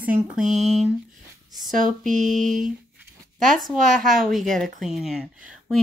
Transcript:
And clean, soapy. That's how we get a clean hand. We